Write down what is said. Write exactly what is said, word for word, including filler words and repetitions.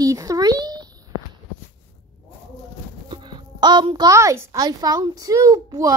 Three. Um, guys, I found two.